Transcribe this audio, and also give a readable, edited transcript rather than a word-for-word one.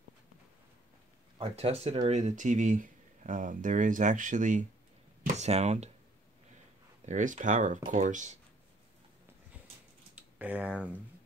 I tested already the TV. There is actually sound. There is power, of course. And